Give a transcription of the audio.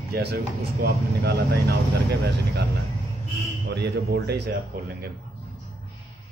जैसे उसको आपने निकाला था इन आउट करके वैसे निकालना है। और ये जो बोल्ट है इसे आप खोल लेंगे।